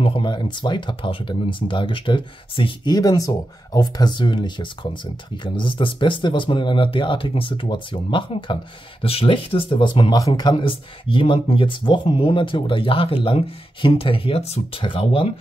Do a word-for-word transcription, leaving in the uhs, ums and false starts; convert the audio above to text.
Noch einmal ein zweiter Page der Münzen dargestellt, sich ebenso auf Persönliches konzentrieren. Das ist das Beste, was man in einer derartigen Situation machen kann. Das Schlechteste, was man machen kann, ist, jemanden jetzt Wochen, Monate oder Jahre lang hinterher zu trauern.